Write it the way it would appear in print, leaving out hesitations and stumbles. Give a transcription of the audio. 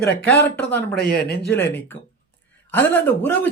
Character தான் நம்முடைய நெஞ்சில நிற்கும். அதில் அந்த உறவு.